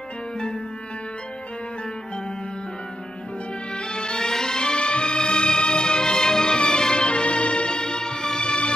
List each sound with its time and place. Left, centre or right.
3.7 s music: left
7.1 s music: left